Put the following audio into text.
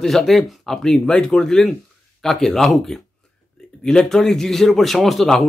সাথে আপনি ইনভাইট করে দিলেন কাকে? রাহুকে। ইলেকট্রনিক জিনিসের উপর সমস্ত রাহু।